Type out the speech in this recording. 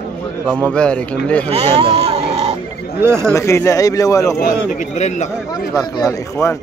اللهم بارك، المليح والجمال، ما كاين لا عيب لا والو خويا. تبارك الله الاخوان.